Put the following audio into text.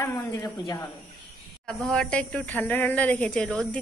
মন্দিরে পূজা হবে। আবহাওয়াটা একটু ঠান্ডা ঠান্ডা রেখেছে, রোদ।